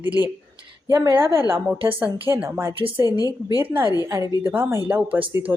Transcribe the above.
दिली. या मेळाव्याला मोठ्या संख्येनं माजी सैनिक, वीरनारी आणि विधवा महिला उपस्थित होत्या.